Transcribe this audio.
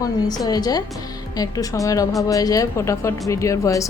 Miss হয়ে যায়, একটু সময়ের অভাব হয়ে যায়, ফটাফট ভিডিওর ভয়েস।